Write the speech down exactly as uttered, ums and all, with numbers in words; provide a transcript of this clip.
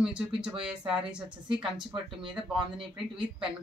మీకు చూపించబోయే శారీస్ వచ్చేసి కంచిపట్టు మీద బాందిని print with pen.